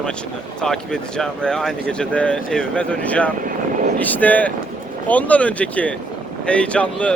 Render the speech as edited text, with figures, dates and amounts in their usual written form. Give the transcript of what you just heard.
Maçını takip edeceğim ve aynı gecede evime döneceğim. İşte ondan önceki heyecanlı.